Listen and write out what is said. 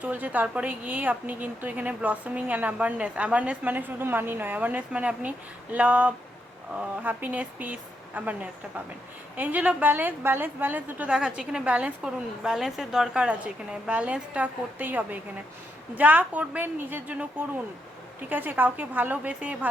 চলছে, তারপরে গিয়েই আপনি কিন্তু এখানে blossoming and awareness. Awareness মানে শুধু মানি নয়, অ্যাওয়ারনেস মানে আপনি লাভ, হ্যাপিনেস, পিস, অ্যাওয়ারনেসটা পাবেন। Angel of balance, balance, balance দুটো দেখাচ্ছে এখানে। ব্যালেন্স করুন, ব্যালেন্সের দরকার আছে এখানে, ব্যালেন্সটা করতেই হবে এখানে। যা করবেন নিজের জন্য করুন, ঠিক আছে? কাউকে ভালোবেসে।